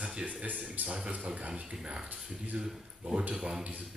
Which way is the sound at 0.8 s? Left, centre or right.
Right.